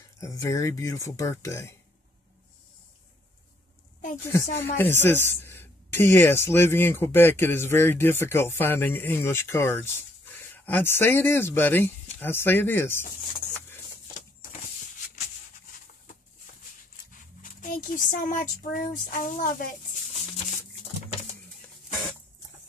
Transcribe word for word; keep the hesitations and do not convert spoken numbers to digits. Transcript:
A very beautiful birthday. Thank you so much. It says, P S Living in Quebec, it is very difficult finding English cards. I'd say it is, buddy. I'd say it is. Thank you so much, Bruce. I love it.